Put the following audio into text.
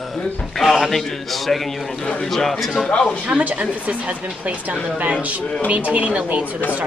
I think the second unit did a good job tonight. How much emphasis has been placed on the bench, maintaining the lead so the